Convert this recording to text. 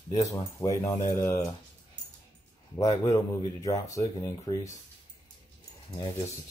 This one, waiting on that Black Widow movie to drop so it can increase. Yeah, just